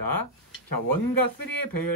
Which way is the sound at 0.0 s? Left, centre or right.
Left.